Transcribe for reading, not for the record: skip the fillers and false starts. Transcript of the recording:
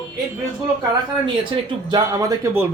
এই ড্রেসগুলো কারা কারা নিয়েছেন একটু আমাদেরকে বলবেন।